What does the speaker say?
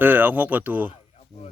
เออเอาหกประตู